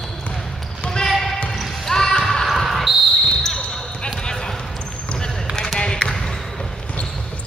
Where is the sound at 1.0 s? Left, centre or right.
Centre.